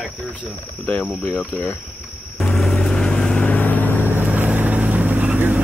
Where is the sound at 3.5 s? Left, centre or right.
Left.